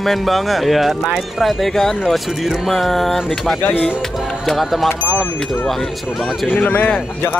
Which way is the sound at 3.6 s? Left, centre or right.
Left.